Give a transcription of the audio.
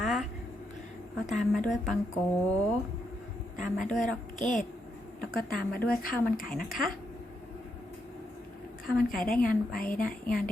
ก็ตามมาด้วยปังโก ตามมาด้วยร็อกเก็ต แล้วก็ตามมาด้วยข้าวมันไก่นะคะ ข้าวมันไก่ได้งานไปได้งาน